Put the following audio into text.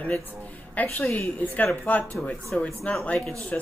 And it's got a plot to it, so it's not like it's just